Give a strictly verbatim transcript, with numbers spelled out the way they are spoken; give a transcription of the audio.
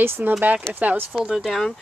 In the back if that was folded down.